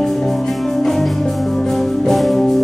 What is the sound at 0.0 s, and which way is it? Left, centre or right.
Music, centre.